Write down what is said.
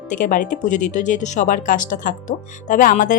প্রত্যেকের বাড়িতে পুজো দিত, যেহেতু সবার কাজটা থাকতো। তবে আমাদের